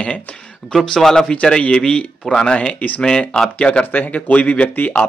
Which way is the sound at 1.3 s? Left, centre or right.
Left.